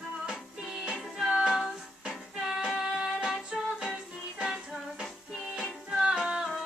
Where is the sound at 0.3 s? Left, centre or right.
Centre.